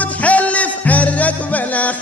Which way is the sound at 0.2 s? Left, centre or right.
Left.